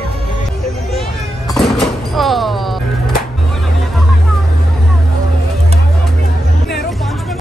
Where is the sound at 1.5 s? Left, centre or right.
Centre.